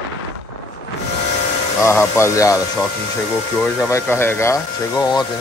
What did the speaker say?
Ah, rapaziada, Choquinho chegou aqui hoje, já vai carregar. Chegou ontem, né?